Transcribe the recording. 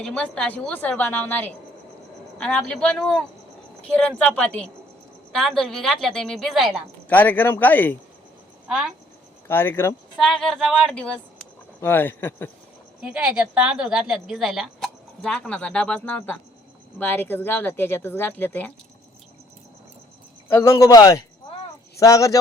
मस्त अशी उसळ बनवणार आहे आणि आपली बनवू खिरण चपाती. तांदूळ बी घातल्या ते मी भिजायला. कार्यक्रम काय आहे? हा. कार्यक्रम? सागरचा वाढदिवस. होय. हे काय याच्यात तांदूळ घातल्यात भिजायला. झाकणाचा डबाच नव्हता, बारीकच गावला, त्याच्यातच घातल्या त्या. गंगूबाय, सागरच्या.